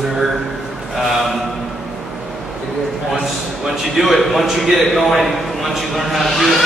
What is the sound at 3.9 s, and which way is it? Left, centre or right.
A man's voice, centre.